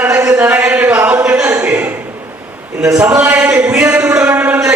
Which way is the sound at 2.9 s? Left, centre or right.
Centre.